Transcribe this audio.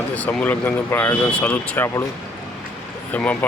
સમૂહ લગ્નનું પણ આયોજન શરૂ જ છે આપણું. એમાં પણ.